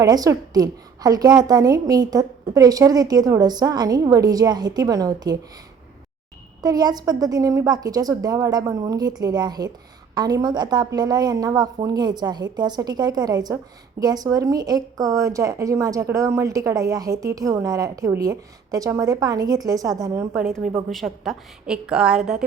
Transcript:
वड्या सुटतील. हलक्या हाताने मी इथं प्रेशर देते आहे थोडंसं आणि वडी जी आहे ती बनवते आहे. तर याच पद्धतीने मी बाकीच्यासुद्धा वड्या बनवून घेतलेल्या आहेत. आणि मग आता आपल्याला यांना वाफवून घ्यायचं आहे. त्यासाठी काय करायचं, गॅसवर मी एक जी माझ्याकडं मल्टी कढाई आहे ती ठेवली आहे. त्याच्यामध्ये पाणी घेतलं आहे साधारणपणे तुम्ही बघू शकता एक अर्धा ते